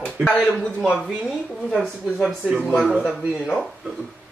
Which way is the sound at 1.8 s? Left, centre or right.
Centre.